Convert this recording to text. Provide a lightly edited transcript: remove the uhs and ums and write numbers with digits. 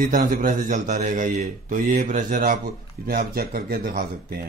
इसी तरह से प्रेशर चलता रहेगा ये। तो ये प्रेशर आप इसमें आप चेक करके दिखा सकते हैं।